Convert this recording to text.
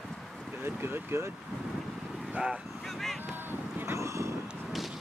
Good, good, good. Ah.